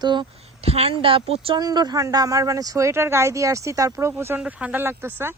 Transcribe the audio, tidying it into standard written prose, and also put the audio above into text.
তো ঠান্ডা, প্রচন্ড ঠান্ডা, আমার মানে সোয়েটার গায়ে দিয়ে আসছি, তারপরেও প্রচন্ড ঠান্ডা লাগতেছে।